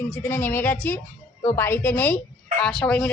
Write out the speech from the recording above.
নিচে নেমে গেছি, তো বাড়িতে নেই। আর সবাই মিলে।